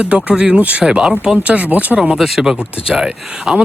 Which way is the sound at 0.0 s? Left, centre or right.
Right.